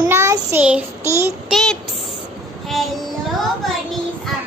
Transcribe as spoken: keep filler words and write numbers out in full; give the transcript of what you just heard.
Safety tips. Hello buddies.